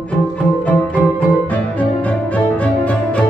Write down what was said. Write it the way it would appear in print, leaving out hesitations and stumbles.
(no speech)